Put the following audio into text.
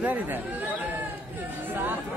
इधर।